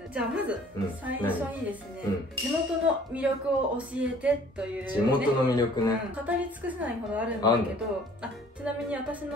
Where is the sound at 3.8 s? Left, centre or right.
Centre.